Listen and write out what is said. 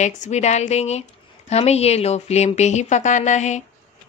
भी डाल देंगे। हमें ये लो फ्लेम पे ही पकाना है।